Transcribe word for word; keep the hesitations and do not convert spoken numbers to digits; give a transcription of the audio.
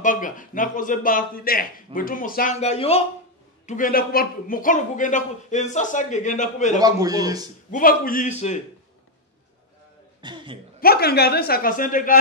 Baga nakoze birthday, bwe tumusangayo tugenda kuba mukolo gugenda ku ensasage egenda kubeera Guba ku mukolo. Guyiise. Guba guyiise paka ng'ateesa akasente ka.